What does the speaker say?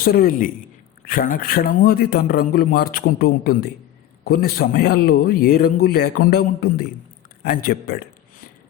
ఊసరవెల్లి క్షణక్షణము అది తన రంగులు మార్చుకుంటూ ఉంటుంది. కొన్ని సమయాల్లో ఏ రంగు లేకుండా ఉంటుంది అని చెప్పాడు.